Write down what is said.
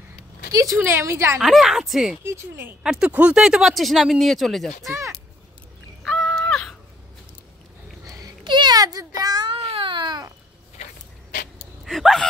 কিছু নেই, আমি জানি। আরে আছে। কিছু নেই। আর তুই খুলতেই তো পারছিস না, আমি নিয়ে চলে যাচ্ছি। কি আছে? দাও।